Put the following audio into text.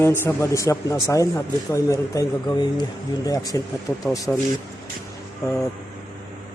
Ngayon sa body shop na assign at dito ay meron tayong gagawin Hyundai Accent na 2000.